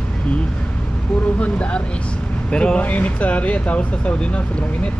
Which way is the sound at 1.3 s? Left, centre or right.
Left.